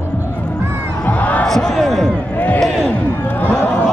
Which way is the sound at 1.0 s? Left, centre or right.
Left.